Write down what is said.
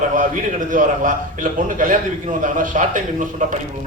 வராங்களா, வீடு கட்டுறதுக்கு வராங்களா, இல்ல பொண்ணு கல்யாணத்துக்கு விற்கணும் வந்தாங்கன்னா ஷார்ட் டைம் இன்வெஸ்ட்மெண்ட்டாக பண்ணி கொடுக்கணும்.